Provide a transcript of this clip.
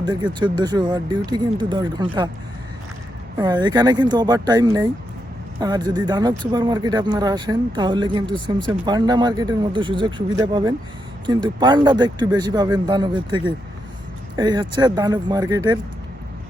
আপনাদেরকে 1400, আর ডিউটি কিন্তু 10 ঘন্টা। এখানে কিন্তু ওভার টাইম নেই। আর যদি দানব সুপার মার্কেটে আপনারা আসেন তাহলে কিন্তু সেম সেম পান্ডা মার্কেটের মতো সুযোগ সুবিধা পাবেন, কিন্তু পান্ডাতে একটু বেশি পাবেন দানবের থেকে। এই হচ্ছে দানব মার্কেটের।